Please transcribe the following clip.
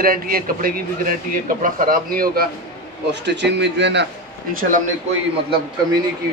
Guarantee है, कपड़े की भी गारंटी है, कपड़ा ख़राब नहीं होगा। और स्टिचिंग में जो है ना इंशाल्लाह हमने कोई मतलब कमी नहीं की।